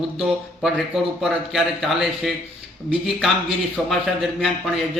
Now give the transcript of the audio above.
મુદ્દો પણ રેકોર્ડ ઉપર અત્યારે ચાલે છે. બીજી કામગીરી ચોમાસા દરમિયાન પણ.